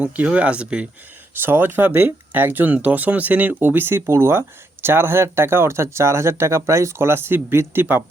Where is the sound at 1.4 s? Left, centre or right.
Right.